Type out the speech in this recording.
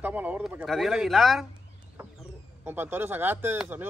Estamos a la orden para que Gadiel Aguilar. Compa Antonio Zagates, amigo.